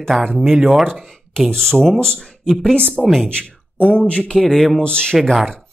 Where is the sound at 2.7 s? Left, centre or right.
Left.